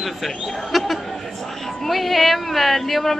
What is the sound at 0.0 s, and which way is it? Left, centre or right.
Speech, centre.